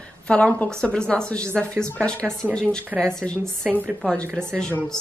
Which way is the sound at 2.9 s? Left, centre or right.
Centre.